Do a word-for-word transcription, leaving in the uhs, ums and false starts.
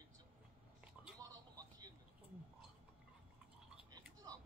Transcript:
로마로 한번 막히겠네요. 엔드라고.